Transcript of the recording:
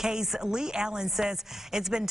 Case Lee Allen says it's been